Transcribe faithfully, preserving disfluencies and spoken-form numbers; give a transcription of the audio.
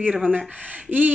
И